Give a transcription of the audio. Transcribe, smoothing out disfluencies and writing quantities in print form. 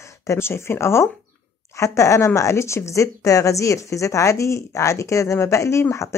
تمام، شايفين اهو، حتى أنا ما قلتش في زيت غزير، في زيت عادي عادي كده زي ما بقلي، ما حطيتش.